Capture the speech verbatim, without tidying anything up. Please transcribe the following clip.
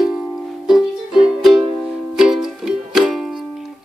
These are my.